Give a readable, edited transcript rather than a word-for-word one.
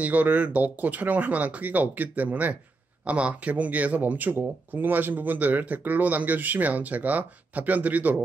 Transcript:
이거를 넣고 촬영할 만한 크기가 없기 때문에 아마 개봉기에서 멈추고 궁금하신 부분들 댓글로 남겨주시면 제가 답변 드리도록.